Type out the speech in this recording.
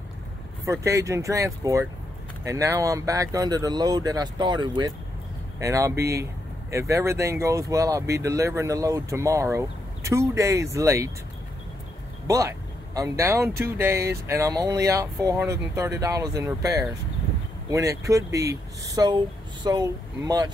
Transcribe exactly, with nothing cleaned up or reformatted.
For Cajun Transport. And now I'm back under the load that I started with. And I'll be, if everything goes well, I'll be delivering the load tomorrow, two days late. But I'm down two days and I'm only out four hundred and thirty dollars in repairs when it could be so, so much.